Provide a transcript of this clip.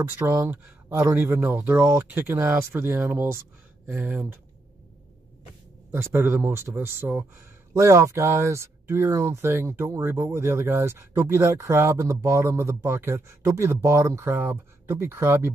Strong. I don't even know. They're all kicking ass for the animals, and that's better than most of us. So lay off, guys. Do your own thing. Don't worry about what the other guys. Don't be that crab in the bottom of the bucket. Don't be the bottom crab. Don't be crabby.